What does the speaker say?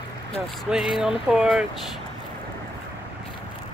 Got a swing on the porch.